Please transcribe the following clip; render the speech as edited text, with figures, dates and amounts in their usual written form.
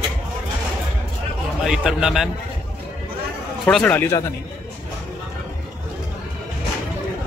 ये हमारी तरुणा मैम, थोड़ा सा डालिए, ज़्यादा नहीं।